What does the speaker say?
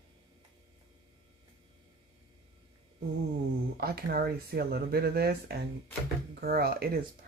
Ooh, I can already see a little bit of this, and girl, it is